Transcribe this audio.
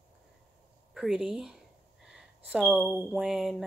Pretty. So when